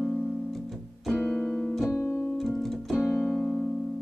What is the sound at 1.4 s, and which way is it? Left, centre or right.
Keyboard, centre.